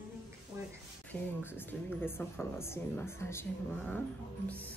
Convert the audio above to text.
Feelings و Sleepy لسه مخلصين مساج يا جماعة. I'm.